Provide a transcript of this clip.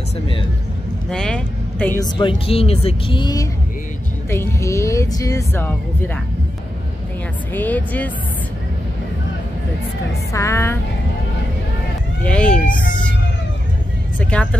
Essa mesmo. Né? Tem os banquinhos aqui. Rede. Tem redes, ó, vou virar. Tem as redes pra descansar. E é isso. Isso aqui é uma